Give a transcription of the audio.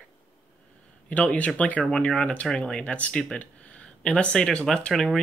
You don't use your blinker when you're on a turning lane. That's stupid. And let's say there's a left turning